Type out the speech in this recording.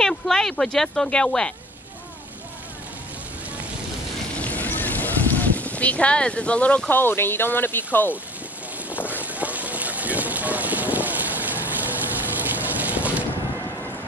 Can play, but just don't get wet. Because it's a little cold and you don't want to be cold.